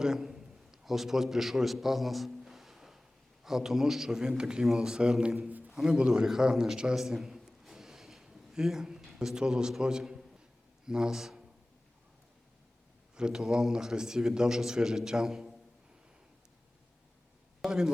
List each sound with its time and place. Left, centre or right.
0.0 s a sound: centre
3.4 s a man's voice: centre
5.4 s a man's voice: right
5.6 s a man's voice: centre
6.9 s a sound: centre
9.1 s a man's voice: centre
13.1 s a man's voice: centre
17.7 s speech: centre